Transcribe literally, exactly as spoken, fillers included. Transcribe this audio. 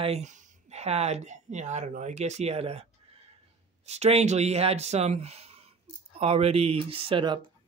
Had, you know, I don't know, I guess he had a, strangely, he had some already set up.